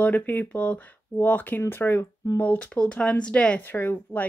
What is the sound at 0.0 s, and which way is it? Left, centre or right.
Speech, left.